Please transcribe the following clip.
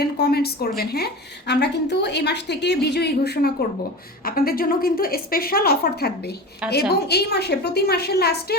Comments করবেন। হ্যাঁ, আমরা কিন্তু এই মাস থেকে বিজয়ী ঘোষণা করব। আপনাদের জন্য কিন্তু স্পেশাল অফার থাকবে। এবং এই মাসে প্রতি মাসের লাস্টে।